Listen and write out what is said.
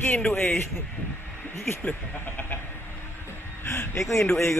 Iki induke. Iki lho. Iku induke iku.